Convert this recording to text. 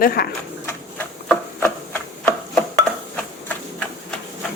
เด้อค่ะ